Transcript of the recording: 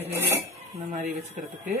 இந்த மாதிரி வச்சுக்கிறதுக்கு.